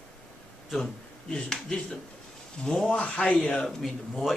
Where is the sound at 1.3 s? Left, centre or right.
Centre.